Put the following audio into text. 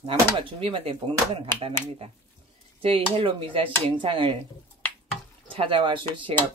나무만 준비만 되면 볶는 거는 간단합니다. 저희 헬로 미자씨 영상을 찾아와 주시고.